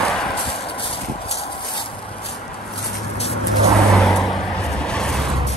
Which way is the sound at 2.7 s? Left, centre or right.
Centre.